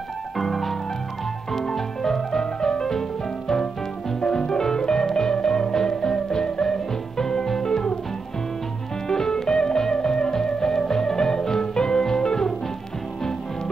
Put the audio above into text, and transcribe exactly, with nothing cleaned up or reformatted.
(no speech)